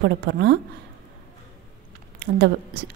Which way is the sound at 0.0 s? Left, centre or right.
Right.